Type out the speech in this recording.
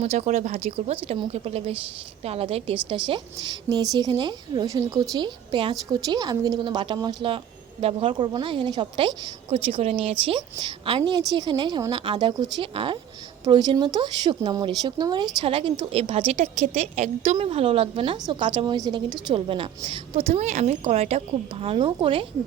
মোচা করে ভাজি করবো, যেটা মুখে পড়লে বেশ একটা আলাদাই টেস্ট আসে। নিয়েছি এখানে রসুন কুচি, পেঁয়াজ কুচি। আমি কিন্তু কোনো বাটা মশলা ব্যবহার করব না, এখানে সবটাই কুচি করে নিয়েছি। আর নিয়েছি এখানে সামান্য আদা কুচি আর প্রয়োজন মতো শুকনো মরিচ। শুকনো মরিচ ছাড়া কিন্তু এই ভাজিটা খেতে একদমই ভালো লাগবে না, সো কাঁচামরিচ দিলে কিন্তু চলবে না। প্রথমেই আমি কড়াইটা খুব ভালো করে